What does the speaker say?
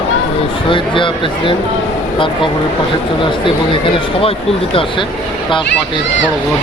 শহীদ Zia president, তার কবরের পাশে চলে আসছে এবং এখানে সবাই ফুল দিতে আসে তার পাটের বড় বড়।